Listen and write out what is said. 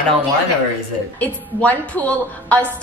One on one, or is it? It's one pool, us